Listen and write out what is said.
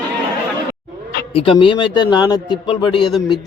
ఇక మేమైతే నాన్న తిప్పలు పడి ఏదో మిద్దె.